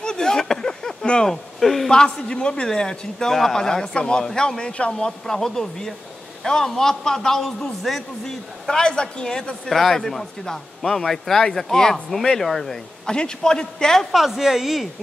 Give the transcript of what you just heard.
Fudeu. Não, passe de mobilete. Então, caraca, rapaziada, essa moto realmente é uma moto pra rodovia. É uma moto pra dar uns 200 e traz a 500, você já sabe quanto que dá. Mano, mas traz a 500 no melhor, velho. A gente pode até fazer aí.